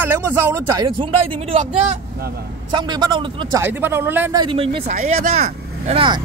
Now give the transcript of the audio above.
Nếu mà dầu nó chảy được xuống đây thì mới được nhá. Xong thì bắt đầu nó chảy thì bắt đầu nó lên đây thì mình mới xả e ra. Đây này.